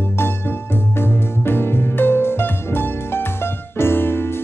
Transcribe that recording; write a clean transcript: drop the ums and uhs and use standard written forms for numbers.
(no speech)